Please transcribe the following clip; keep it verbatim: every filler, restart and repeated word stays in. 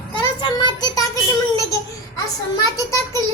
तर असं माती टाकायची, मग नाही असं माती टाकली.